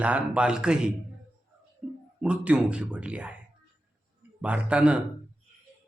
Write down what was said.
लहान बालकंही मृत्युमुखी पडली आहे. भारतानं.